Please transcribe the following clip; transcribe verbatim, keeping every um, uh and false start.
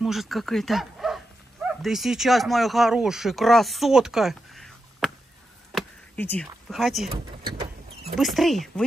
Может, какая-то... Да сейчас, моя хорошая красотка. Иди, выходи. Быстрее. Вы...